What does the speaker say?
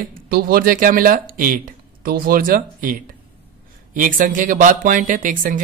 2 4 जा क्या मिला 8, 2 4 जा 8। एक संख्या के बाद पॉइंट है तो एक संख्या।